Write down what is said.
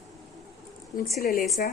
மிக்சியில் லேசாக.